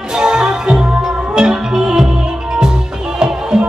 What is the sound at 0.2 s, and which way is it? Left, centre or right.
Music, centre.